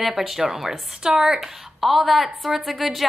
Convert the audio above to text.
But you don't know where to start, all that sorts of good jazz.